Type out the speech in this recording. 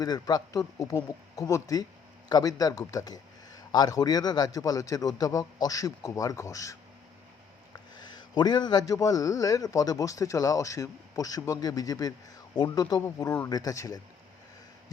প্রাক্তন উপমুখ্যমন্ত্রী কাবিন্দার গুপ্তাকে। আর হরিয়ানার রাজ্যপাল হচ্ছেন অধ্যাপক অসীম কুমার ঘোষ। হরিয়ানার রাজ্যপালের পদে বসতে চলা অসীম পশ্চিমবঙ্গে বিজেপির অন্যতম পুরনো নেতা ছিলেন।